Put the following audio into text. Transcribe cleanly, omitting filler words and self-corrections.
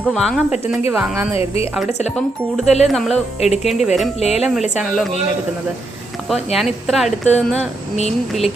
നമുക്ക് വാങ്ങാൻ പറ്റുന്നെങ്കിൽ വാങ്ങാമെന്ന് കരുതി. അവിടെ ചിലപ്പം കൂടുതൽ നമ്മൾ എടുക്കേണ്ടി വരും. ലേലം വിളിച്ചാണല്ലോ മീൻ എടുക്കുന്നത്. അപ്പോൾ ഞാൻ ഇത്ര അടുത്ത് നിന്ന് മീൻ.